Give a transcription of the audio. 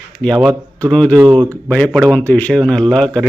ಯಾವತ್ತೂ ಇದು ಭಯಪಡುವಂಥ ವಿಷಯವನ್ನೆಲ್ಲ.